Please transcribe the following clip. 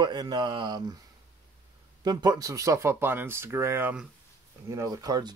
Been putting some stuff up on Instagram. You know, the cards.